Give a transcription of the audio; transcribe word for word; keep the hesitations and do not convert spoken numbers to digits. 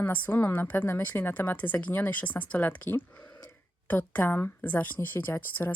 Nasuną nam pewne myśli na tematy zaginionej szesnastolatki, to tam zacznie się dziać coraz